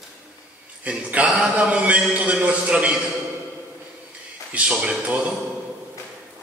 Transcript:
En cada momento de nuestra vida y sobre todo.